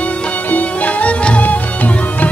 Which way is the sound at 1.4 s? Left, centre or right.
Left.